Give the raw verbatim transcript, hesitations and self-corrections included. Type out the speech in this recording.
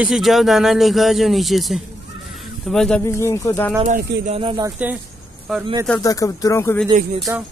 इसे जाओ दाना लेकर आ जाओ नीचे से। तो बस अभी भी इनको दाना ला के दाना डालते हैं और मैं तब तक कबूतरों को भी देख लेता हूँ।